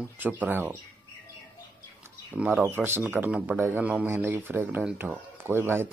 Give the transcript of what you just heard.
चुप रहो, तुम्हारा ऑपरेशन करना पड़ेगा, 9 महीने की प्रेग्नेंट हो। कोई भाई।